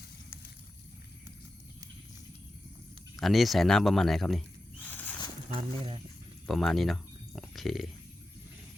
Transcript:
อันนี้ใส่น้ำประมาณไหนครับนี่ ประมาณนี้แหละ ประมาณนี้เนาะโอเค